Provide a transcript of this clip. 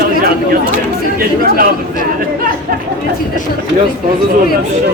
Geçmem lazım dedi. Biraz fazla zormuş.